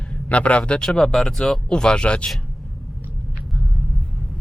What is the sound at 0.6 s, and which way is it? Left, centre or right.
Speech, centre.